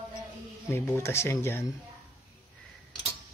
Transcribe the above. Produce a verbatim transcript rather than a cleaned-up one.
May butas yan dyan.